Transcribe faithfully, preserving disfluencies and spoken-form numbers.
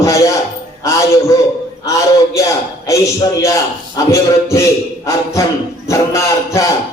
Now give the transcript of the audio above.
భయ ఆయు ఆరోగ్య ఐశ్వర్య అభివృద్ధి అర్థం ధర్మార్థ.